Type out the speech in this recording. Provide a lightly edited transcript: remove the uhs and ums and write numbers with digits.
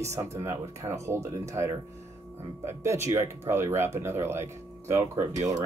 Something that would kind of hold it in tighter. I bet you I could probably wrap another like Velcro deal around.